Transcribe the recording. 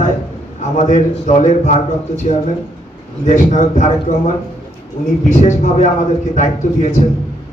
আমাদের দলের ভারপ্রাপ্ত চেয়ারম্যান দেশনায়ক তারেক রহমান, উনি বিশেষভাবে আমাদেরকে দায়িত্ব দিয়েছেন।